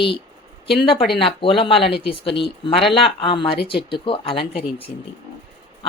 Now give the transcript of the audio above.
కింద పడిన పూలమాలని తీసుకుని మరలా ఆ మర్రి చెట్టుకు అలంకరించింది.